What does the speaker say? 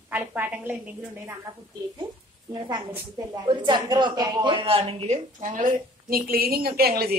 കളിപ്പാട്ടങ്ങൾ എന്തെങ്കിലും ഉണ്ടെങ്കിൽ നമ്മളെ കുട്ടികൾക്ക് ഇങ്ങനെ സംഘടിപ്പിച്ച് എല്ലാവരും ഒരു ചക്രമൊക്കെ പോയതാണെങ്കിലും ഞങ്ങള് ഇനി ക്ലീനിങ് ഒക്കെ ഞങ്ങൾ ചെയ്യും.